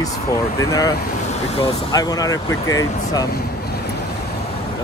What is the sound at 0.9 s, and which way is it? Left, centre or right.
Speech, left.